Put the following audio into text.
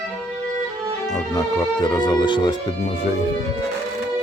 Одна квартира залишилась під музей.